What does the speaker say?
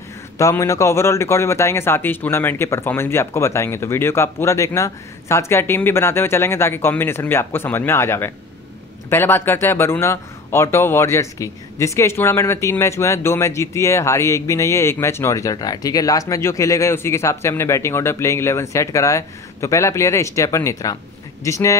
तो हम इनका ओवरऑल रिकॉर्ड भी बताएंगे, साथ ही इस टूर्नामेंट के परफॉर्मेंस भी आपको बताएंगे। तो वीडियो को आप पूरा देखना, साथ के टीम भी बनाते हुए चलेंगे ताकि कॉम्बिनेशन भी आपको समझ में आ जाए। पहले बात करते हैं बरूना ऑटो वॉरियर्स की, जिसके इस टूर्नामेंट में 3 मैच हुए हैं, 2 मैच जीती है, हारी एक भी नहीं है, एक match no result रहा है। ठीक है, लास्ट मैच जो खेले गए उसी के हिसाब से हमने batting order playing 11 set करा है। तो पहला प्लेयर है स्टेपन नित्रा, जिसने